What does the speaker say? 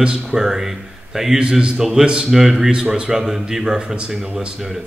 List query that uses the list node resource rather than dereferencing the list node